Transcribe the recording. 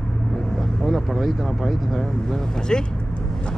Ahí está. Una paradita se ven buenas. ¿Sí?